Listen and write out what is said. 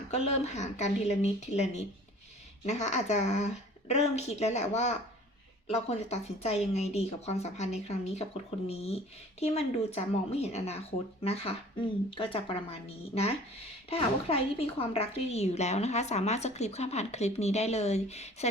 ก็เริ่มห่างกันทีละนิดทีละนิด นะคะ อาจจะ เริ่มคิดแล้วแหละว่า เราควรจะตัดสินใจยังไงดีกับความสัมพันธ์ในครั้งนี้กับคนคนนี้ ที่มันดูจะมองไม่เห็นอนาคตนะคะก็จะประมาณนี้นะ ถ้าหากว่าใครที่มีความรักที่ดีอยู่แล้วนะคะ สามารถ skip ข้ามผ่านคลิปนี้ได้เลย